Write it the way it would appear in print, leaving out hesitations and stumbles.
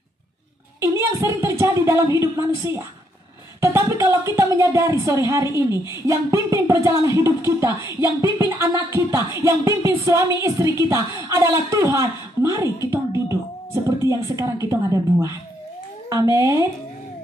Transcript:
Ini yang sering terjadi dalam hidup manusia. Tetapi kalau kita menyadari sore hari ini, yang pimpin perjalanan hidup kita, yang pimpin anak kita, yang pimpin suami istri kita adalah Tuhan. Mari kitong duduk seperti yang sekarang kitong ada buat. Amin.